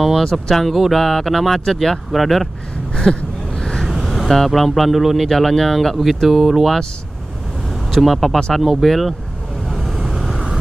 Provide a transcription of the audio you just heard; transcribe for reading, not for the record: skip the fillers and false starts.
Masuk Canggu udah kena macet ya, brother. Kita pelan-pelan dulu nih, jalannya nggak begitu luas, cuma papasan mobil.